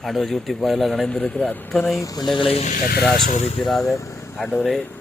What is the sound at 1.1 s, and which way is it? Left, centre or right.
Speech, left.